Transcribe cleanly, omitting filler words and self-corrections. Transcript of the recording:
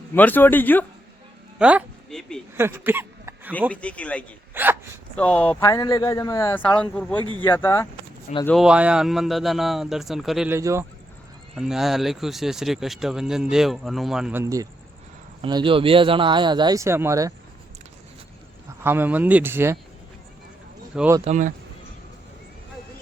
મરચું અડી ગયું? હા. બેબી તીખી લાગી. તો ફાઇનલી ગાઈઝ, અમે સાળંગપુર પહોંચી ગયા હતા અને જો અહીંયા હનુમાન દાદાના દર્શન કરી લેજો. અને અહીંયા લખ્યું છે શ્રી કષ્ટભંજન દેવ હનુમાન મંદિર. અને જો બે જણા અહીંયા જાય છે, અમારે સામે મંદિર છે, જો તમે.